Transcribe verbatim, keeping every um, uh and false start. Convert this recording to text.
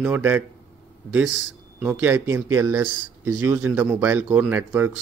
Know that this Nokia I P M P L S is used in the mobile core networks.